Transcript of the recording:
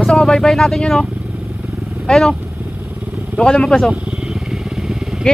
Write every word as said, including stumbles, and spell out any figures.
Basta mabaybay natin yun, oh. Ayun, oh. Doon ka lumabas, oh.